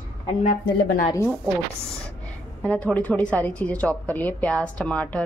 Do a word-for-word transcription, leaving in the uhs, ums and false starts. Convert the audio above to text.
And मैं अपने लिए बना रही हूँ ओट्स। मैंने थोड़ी थोड़ी सारी चीज़ें चॉप कर ली है, प्याज, टमाटर।